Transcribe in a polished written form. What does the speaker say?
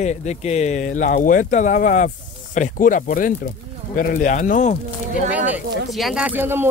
De que la huerta daba frescura por dentro, pero en realidad no. Depende. Si anda haciendo.